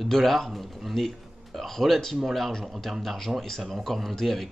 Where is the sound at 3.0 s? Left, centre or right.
Centre.